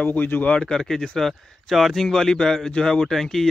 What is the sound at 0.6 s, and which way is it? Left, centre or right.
Speech, centre.